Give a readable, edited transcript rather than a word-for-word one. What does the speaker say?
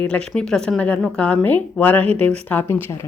లక్ష్మీ ప్రసన్న గారిని ఒక ఆమె వారాహిదేవి స్థాపించారు.